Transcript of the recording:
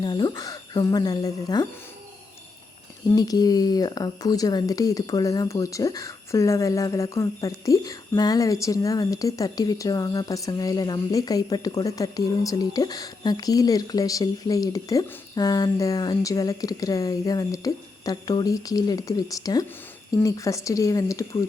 ரொம்ப நல்லது தான். இன்றைக்கி பூஜை வந்துட்டு இது போல் தான் போச்சு. ஃபுல்லாக எல்லா விளக்கும் பருத்தி மேலே வச்சுருந்தா வந்துட்டு தட்டி விட்டுருவாங்க பசங்க, இல்லை நம்மளே கைப்பட்டு கூட தட்டிடும்னு சொல்லிட்டு நான் கீழே இருக்கிற ஷெல்ஃபில் எடுத்து அந்த 5 விளக்கு இருக்கிற இதை வந்துட்டு தட்டோடி கீழே எடுத்து வச்சுட்டேன். இன்றைக்கி ஃபஸ்ட்டு டே வந்துட்டு.